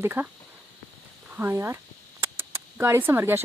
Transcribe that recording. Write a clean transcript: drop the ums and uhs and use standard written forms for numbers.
दिखा। हाँ यार, गाड़ी से मर गया।